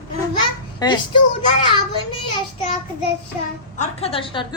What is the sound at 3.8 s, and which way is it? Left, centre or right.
Speech, centre.